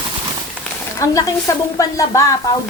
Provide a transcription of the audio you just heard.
Ang laking sabong panlaba, powder.